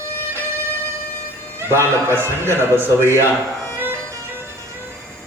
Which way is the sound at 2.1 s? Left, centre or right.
Right.